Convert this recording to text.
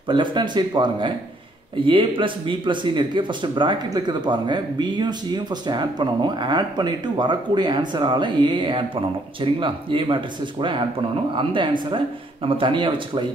இப்போ left hand side பாருங்கள், ஏ plus B plus சின்னு இருக்குது. ஃபஸ்ட்டு ப்ராக்கெட்டில் இருக்கிறது பாருங்கள், பியும் சியும் ஃபஸ்ட்டு ஆட் பண்ணணும். ஆட் பண்ணிவிட்டு வரக்கூடிய ஆன்சரால் ஏ ஆட் பண்ணணும். சரிங்களா? ஏ மேட்ரிக்ஸஸ் கூட ஆட் பண்ணணும். அந்த ஆன்சரை நம்ம தனியாக வச்சுக்கலாம்.